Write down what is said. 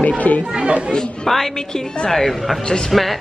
Mickey. Bye, Mickey. So I've just met